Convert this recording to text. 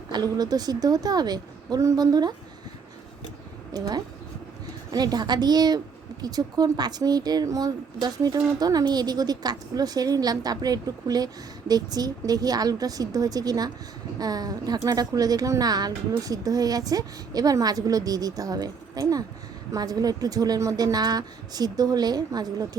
আলুগুলো তো সিদ্ধ হতে হবে, বলুন বন্ধুরা। এবার মানে ঢাকা দিয়ে কিছুক্ষণ 5 মিনিটের 10 মিনিটের মতন আমি এদিক ওদিক কাজগুলো সেরে নিলাম। তারপরে একটু খুলে দেখছি, দেখি আলুটা সিদ্ধ হয়েছে কি না। ঢাকনাটা খুলে দেখলাম না, আলুগুলো সিদ্ধ হয়ে গেছে। এবার মাছগুলো দিয়ে দিতে হবে, তাই না? মাছগুলো একটু ঝোলের মধ্যে না সিদ্ধ হলে মাছগুলো ঠিক।